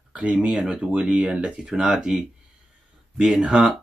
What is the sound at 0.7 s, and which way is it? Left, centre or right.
Speech, right.